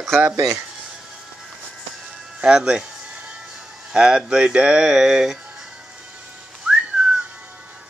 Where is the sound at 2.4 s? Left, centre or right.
Centre.